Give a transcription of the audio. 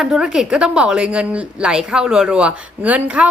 ทำธุรกิจก็ต้องบอกเลยเงินไหลเข้ารัวๆ เงินเข้า